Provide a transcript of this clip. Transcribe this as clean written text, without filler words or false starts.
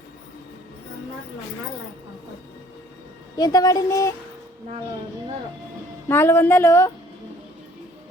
ఎంత పడింది? 400.